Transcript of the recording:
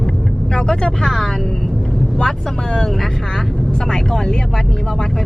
เราก็จะผ่าน วัดเสมิงนะคะ สมัยก่อนเรียกวัดนี้ว่าวัด